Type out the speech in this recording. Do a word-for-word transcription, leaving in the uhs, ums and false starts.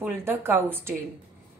Pull the cow's tail.